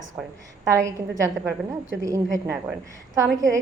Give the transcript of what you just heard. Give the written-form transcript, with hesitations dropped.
করেন। তার আগে কিন্তু জানতে পারবেন না যদি ইনভাইট না করেন। তো আমি